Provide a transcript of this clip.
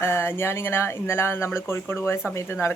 ഞാനിങ്ങനെ ഇന്നലെ നമ്മൾ കോഴിക്കോട് പോയ സമയത്ത്.